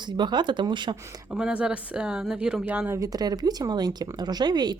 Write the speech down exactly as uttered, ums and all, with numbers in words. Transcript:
Багато, тому що у мене зараз нові рум'яна від Rare Beauty маленькі, рожеві і.